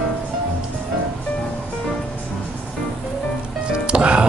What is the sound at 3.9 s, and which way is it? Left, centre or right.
Music, right.